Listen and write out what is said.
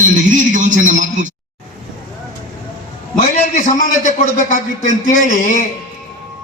ಹಿರಿಯರಿಗೆ ಒಂದ್ಸಲ ಮಾತು. ಮಹಿಳೆಯರಿಗೆ ಸಮಾನತೆ ಕೊಡಬೇಕಾಗಿತ್ತು ಅಂತೇಳಿ.